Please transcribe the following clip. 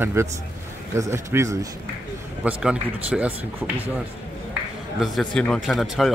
Kein Witz. Der ist echt riesig. Ich weiß gar nicht, wo du zuerst hingucken sollst. Und das ist jetzt hier nur ein kleiner Teil.